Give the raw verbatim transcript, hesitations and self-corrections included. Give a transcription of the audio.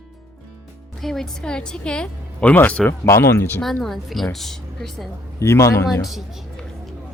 Okay, we just got our ticket. 얼마였어요? 만 원이지. 만 원 for 네. Each person. 만 이만 원이요. 원씩.